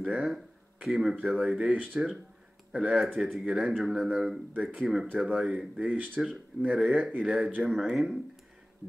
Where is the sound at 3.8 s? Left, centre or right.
Centre.